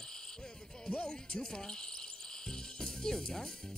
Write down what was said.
Whoa, too far. Here we are.